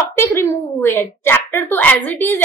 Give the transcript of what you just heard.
Topic remove हुए हैं, chapter तो as it is.